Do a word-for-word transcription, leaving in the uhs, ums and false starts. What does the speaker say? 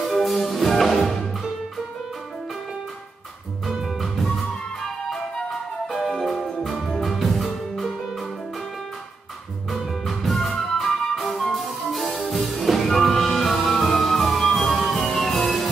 (no speech)